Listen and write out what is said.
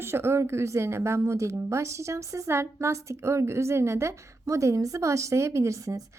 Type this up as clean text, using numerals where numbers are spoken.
Şu örgü üzerine ben modelimi başlayacağım. Sizler lastik örgü üzerine de modelimizi başlayabilirsiniz.